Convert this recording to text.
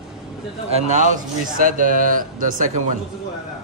And now we set the second one.